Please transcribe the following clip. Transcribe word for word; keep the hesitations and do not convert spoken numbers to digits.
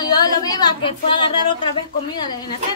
Yo lo viva que fue a agarrar otra vez comida de la.